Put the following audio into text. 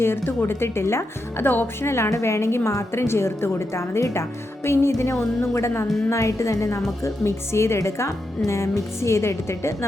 ചേർത്ത് കൊടുത്തിട്ടില്ല, അത് ഓപ്ഷണലാണ്, വേണമെങ്കിൽ മാത്രം ചേർത്ത് കൊടുത്താൽ മതി കേട്ടോ. അപ്പോൾ ഇനി ഇതിനെ ഒന്നും കൂടെ നന്നായിട്ട് തന്നെ നമുക്ക് മിക്സ് ചെയ്തെടുക്കാം. മിക്സ് ചെയ്തെടുത്തിട്ട്